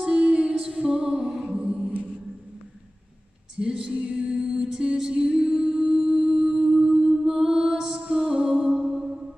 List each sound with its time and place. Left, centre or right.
0.0 s music: centre
3.5 s music: centre